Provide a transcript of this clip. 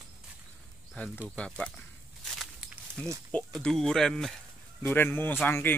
Bantu bapak mupuk duren, duren Musang King.